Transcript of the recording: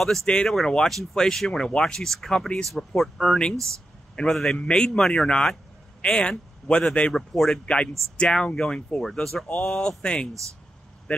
All this data, we're going to watch inflation, we're going to watch these companies report earnings and whether they made money or not, and whether they reported guidance down going forward. Those are all things that